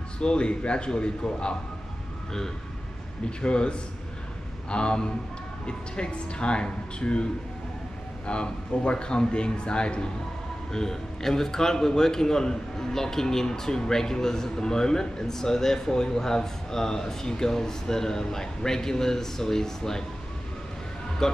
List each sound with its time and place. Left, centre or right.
0.2 s speech: left
3.3 s speech: left
8.3 s speech: left
10.7 s a man's voice: centre
21.2 s a man's voice: centre